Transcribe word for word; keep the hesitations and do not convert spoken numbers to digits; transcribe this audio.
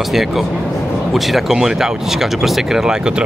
Vlastně jako určitá komunita autíčkařů prostě kradla jako.